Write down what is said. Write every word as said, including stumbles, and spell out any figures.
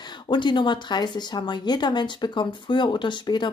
Und die Nummer dreißig haben wir. Jeder Mensch bekommt früher oder später